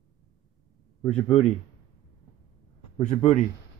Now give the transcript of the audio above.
Where's your booty? Where's your booty?